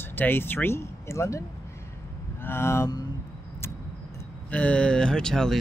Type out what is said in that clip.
Day 3 in London. The hotel